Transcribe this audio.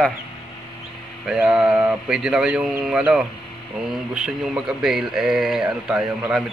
Kaya pwede na kayong ano, kung gusto niyo mag-avail, eh ano tayo, marami.